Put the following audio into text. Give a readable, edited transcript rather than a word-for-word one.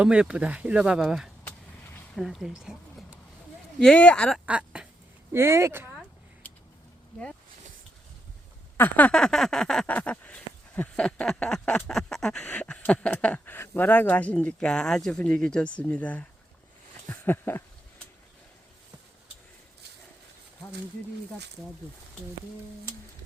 너무 예쁘다. 일로 봐봐봐. 하나, 둘, 셋. 예, 알아, 아, 예. 네. 뭐라고 하십니까? 아주 분위기 좋습니다. 강주리 갖다 줬어도.